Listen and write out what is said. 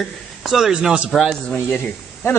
So there's no surprises when you get here. And the